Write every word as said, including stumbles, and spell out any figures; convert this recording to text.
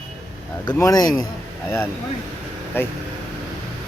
Ah, good morning. Ayan. Okay.